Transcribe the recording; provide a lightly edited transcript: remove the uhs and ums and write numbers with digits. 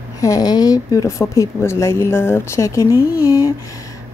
Hey, beautiful people, it's Lady Love checking in.